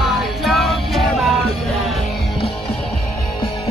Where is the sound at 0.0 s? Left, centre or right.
Centre.